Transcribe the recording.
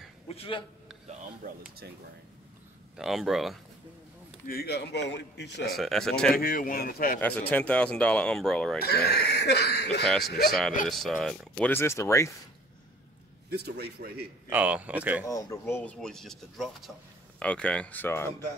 What you got? The umbrella's 10 grand. The umbrella. Yeah, you got umbrella on each side. That's a 10 right here, one on the passenger. That's a $10,000 umbrella right there. The passenger side of this side. What is this? The Wraith? This the Wraith right here. Oh, okay. This the Rolls Royce, just the drop top. Okay, so